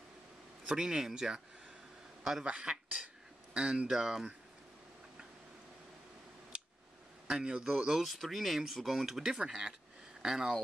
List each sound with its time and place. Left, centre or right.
0.7 s speech: centre
2.4 s speech: centre
7.2 s speech: centre
7.9 s speech: centre